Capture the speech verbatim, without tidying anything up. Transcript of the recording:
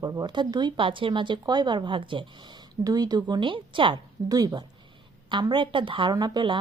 করবো, অর্থাৎ দুই পাঁচের মাঝে কয়বার ভাগ যায়? দুই দুগুণে চার, দুইবার। আমরা একটা ধারণা পেলাম।